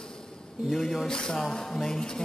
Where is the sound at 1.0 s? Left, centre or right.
Centre.